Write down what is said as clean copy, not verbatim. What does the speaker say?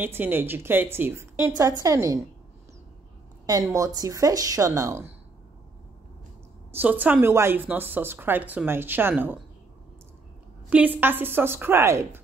Anything educative, entertaining, and motivational. So tell me why you've not subscribed to my channel. Please, as you subscribe,